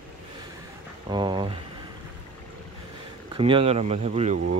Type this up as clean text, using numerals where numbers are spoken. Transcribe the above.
금연을 한번 해보려고.